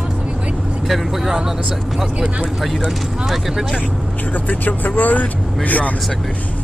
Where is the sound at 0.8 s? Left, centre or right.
Centre.